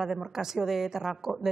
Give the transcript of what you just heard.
La demarcació de